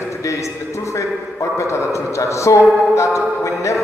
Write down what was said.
Today is the true faith or better the true church, so that whenever